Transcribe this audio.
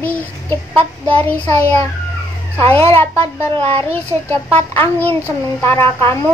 Cepat dari saya. Saya dapat berlari secepat angin, sementara kamu